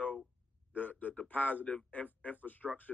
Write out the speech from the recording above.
The positive infrastructure.